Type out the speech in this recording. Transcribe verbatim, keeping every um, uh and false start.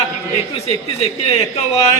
एकवीस, एकतीस, एकतीस, एकावन्न.